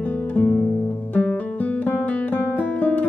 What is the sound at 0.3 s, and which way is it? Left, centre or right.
Music, left.